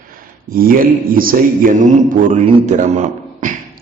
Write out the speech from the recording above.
இயல் இசை எனும் பொருளின் திறமாம்.